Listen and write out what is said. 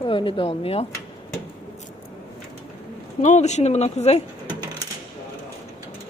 Öyle de olmuyor. Ne oldu şimdi buna Kuzey?